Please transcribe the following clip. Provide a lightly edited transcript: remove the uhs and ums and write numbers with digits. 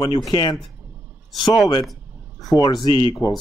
When you can't solve it for z equals